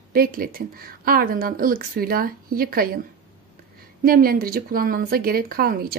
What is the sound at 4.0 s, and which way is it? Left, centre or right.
A woman's voice, right.